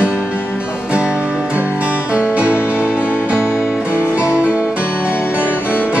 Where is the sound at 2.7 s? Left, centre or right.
Left.